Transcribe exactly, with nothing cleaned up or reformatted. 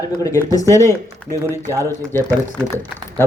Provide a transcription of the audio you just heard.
కార్మికుడు గెలిపిస్తేనే మీ గురించి ఆలోచించే పరిస్థితి ఉంటుంది.